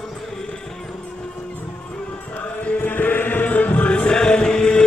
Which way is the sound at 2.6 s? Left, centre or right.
Left.